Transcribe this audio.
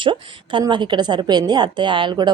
కానీ మాకు ఇక్కడ సరిపోయింది. అత్తయ్య ఆయిల్ కూడా.